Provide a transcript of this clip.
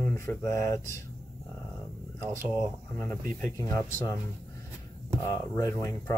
For that. Also, I'm going to be picking up some Red Wing.